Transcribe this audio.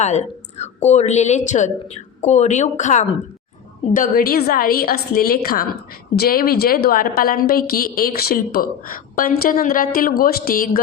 कोरलेले छत, कोरीव खांब, दगडी जाळी असलेले खांब, जय विजय द्वारपालांपैकी एक शिल्प, पंचतंत्रातील गोष्टी.